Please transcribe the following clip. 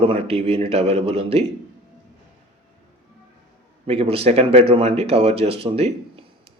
మన TV unit available ఉంది. మీకు ఇప్పుడు సెకండ్ బెడ్రూమ్ అండి కవర్ చేస్తుంది.